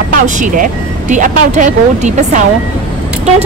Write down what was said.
အပေါက်ရှိတယ်။ဒီအပေါက်ထဲကိုဒီပိုက်ဆံကိုတွန်း